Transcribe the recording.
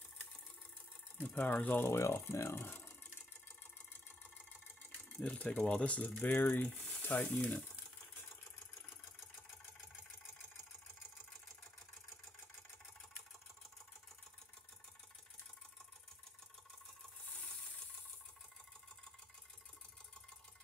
The power is all the way off now. It'll take a while. This is a very tight unit.